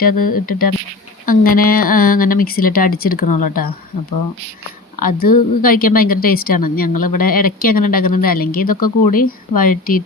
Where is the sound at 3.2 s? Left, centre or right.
Left.